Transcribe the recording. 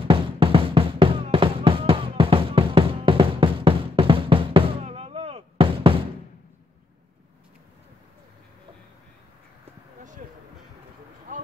(no speech)